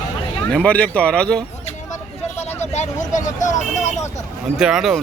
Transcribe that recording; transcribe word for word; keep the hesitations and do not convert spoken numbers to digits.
Number చెప్తావా రాజు? అంతే ఆడు.